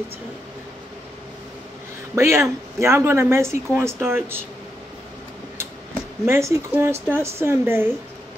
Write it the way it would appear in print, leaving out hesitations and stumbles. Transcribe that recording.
But yeah, y'all, I'm doing a messy cornstarch. Messy cornstarch Sunday.